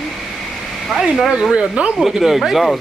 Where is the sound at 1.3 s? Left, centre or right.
Centre.